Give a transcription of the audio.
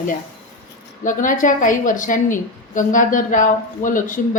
झाल्या. लग्नाच्या काही वर्षांनी गंगाधरराव व लक्ष्मीबाई.